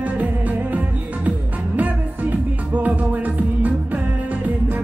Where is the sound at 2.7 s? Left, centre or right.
Right.